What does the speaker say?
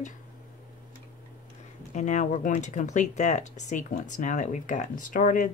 And now we're going to complete that sequence now that we've gotten started.